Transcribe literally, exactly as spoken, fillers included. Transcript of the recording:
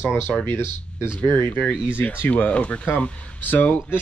On this R V, this is very, very easy to uh, overcome. So this